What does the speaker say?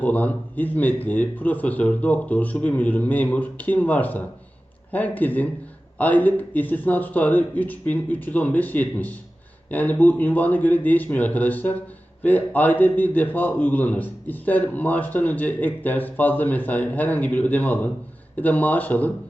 Olan hizmetli, profesör, doktor, şube müdürü, memur kim varsa herkesin aylık istisna tutarı 3315.70. Yani bu ünvana göre değişmiyor arkadaşlar ve ayda bir defa uygulanır. İster maaştan önce ek ders, fazla mesai, herhangi bir ödeme alın ya da maaş alın.